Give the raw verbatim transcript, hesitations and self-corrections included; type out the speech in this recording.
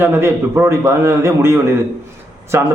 தேதி, பிப்ரவரி பதினஞ்சாம் தேதி முடிய வேண்டியது. ஸோ அந்த.